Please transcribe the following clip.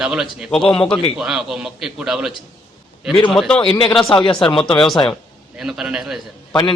Double వచ్చింది. ఒక్కో మొక్కకి? ఒక్కో మొక్క ఎక్కువ డబల్ వచ్చింది. మీరు మొత్తం ఎన్ని ఎకరాలు సాగు చేస్తారు మొత్తం వ్యవసాయం? నేను 12 ఎకరాలు వేసాను. 12.